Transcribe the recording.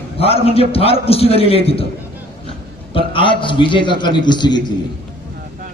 फार म्हणजे फार कुस्ती झालेली आहे तिथं, पण आज विजय काकांनी कुस्ती घेतलेली आहे.